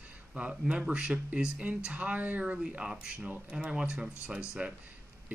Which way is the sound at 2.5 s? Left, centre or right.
Centre.